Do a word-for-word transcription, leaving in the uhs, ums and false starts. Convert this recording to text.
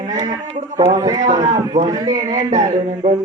Bonus Favour of Kandiyandal.